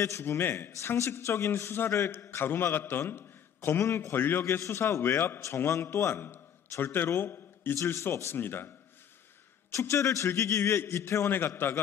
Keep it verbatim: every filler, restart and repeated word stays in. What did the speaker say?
죽음에 상식적인 수사를 가로막았던 검은 권력의 수사 외압 정황 또한 절대로 잊을 수 없습니다. 축제를 즐기기 위해 이태원에 갔다가